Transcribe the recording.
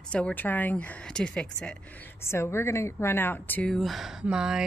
So we're trying to fix it. So we're gonna run out to my